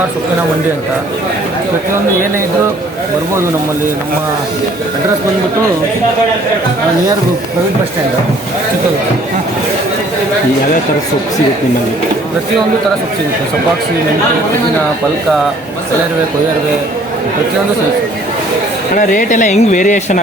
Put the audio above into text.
ಸೊಪ್ಪಿನ ಮಂಡಿ ಅಂತ. ಪ್ರತಿಯೊಂದು ಏನೇ ಇದ್ದರೂ ಬರ್ಬೋದು ನಮ್ಮಲ್ಲಿ. ನಮ್ಮ ಅಡ್ರೆಸ್ ಬಂದ್ಬಿಟ್ಟು near private bus stand, Chitradurga. ಯಾವ್ಯಾವ ಥರ ಸೊಪ್ಪು ಸಿಗುತ್ತೆ ನಿಮ್ಮಲ್ಲಿ? ಪ್ರತಿಯೊಂದು ಥರ ಸೊಪ್ಪು ಸಿಗುತ್ತೆ. ಸಬ್ಬಾಕ್ಸಿ, ಮೆಂತೆ, ಪುದೀನ, ಪಲ್ಕ, ಎಲೆರ್ವೆ, ಕೊಯ್ಯರ್ವೆ, ಪ್ರತಿಯೊಂದು ಸಿಗುತ್ತೆ. ಅಣ್ಣ, ರೇಟ್ ಎಲ್ಲ ಹೆಂಗೆ ವೇರಿಯೇಷನ್?